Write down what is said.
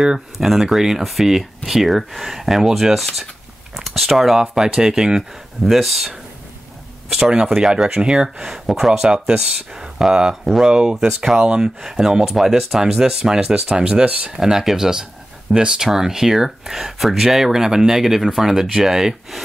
And then the gradient of phi here. And we'll just start off by taking this, starting off with the I direction here, we'll cross out this row, this column, and then we'll multiply this times this minus this times this, and that gives us this term here. For j, we're going to have a negative in front of the j.